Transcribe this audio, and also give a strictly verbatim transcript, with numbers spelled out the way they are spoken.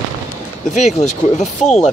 The vehicle is equipped with a full leather